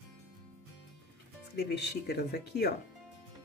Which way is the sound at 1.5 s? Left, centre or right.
Left.